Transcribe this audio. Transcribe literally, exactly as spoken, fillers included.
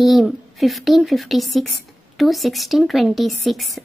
Fifteen fifty six to sixteen twenty six.